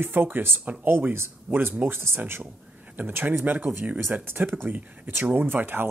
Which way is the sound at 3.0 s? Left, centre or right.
Right.